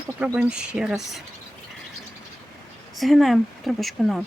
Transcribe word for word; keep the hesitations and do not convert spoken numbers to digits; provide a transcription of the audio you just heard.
Попробуємо ще раз. Згинаємо трубочку.